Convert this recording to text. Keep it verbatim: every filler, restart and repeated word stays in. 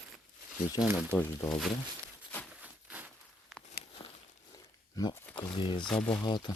Звичайно, дощ добре. Ну, коли забагато,